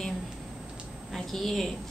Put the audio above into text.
Aquí.